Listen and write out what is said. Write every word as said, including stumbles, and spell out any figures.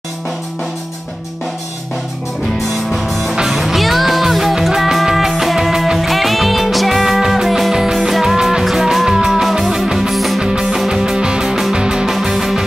You look like an angel in the clouds.